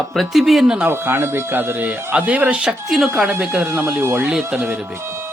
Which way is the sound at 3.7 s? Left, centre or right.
Right.